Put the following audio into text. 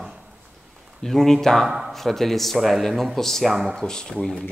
L'unità, fratelli e sorelle, non possiamo costruirla.